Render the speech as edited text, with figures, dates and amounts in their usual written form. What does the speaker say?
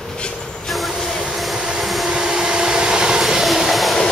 (no speech)